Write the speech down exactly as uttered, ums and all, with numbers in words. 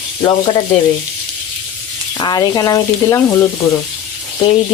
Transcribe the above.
লঙ্কাটা দেবে। আর এখানে আমি দিয়ে দিলাম হলুদ গুঁড়ো। তো এই।